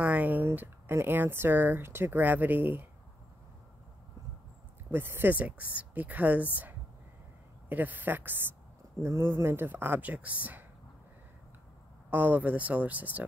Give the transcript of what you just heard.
Find an answer to gravity with physics because it affects the movement of objects all over the solar system.